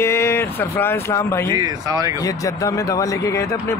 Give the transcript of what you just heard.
ये सरफराज इस्लाम भाई, ये जद्दा में दवा लेके गए थे अपने।